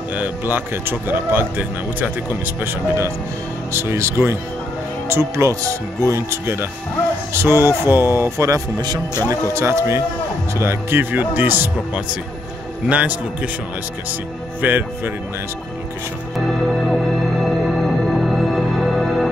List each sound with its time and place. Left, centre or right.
0.1 s a man's voice: right
14.6 s speech: right
16.3 s music: centre